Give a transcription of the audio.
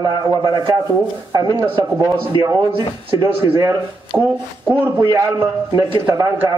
Wa barakatuh. Ami N na sta ku bos dia 11, se Deus quiser, ku kurpu i alma na kil tabanka.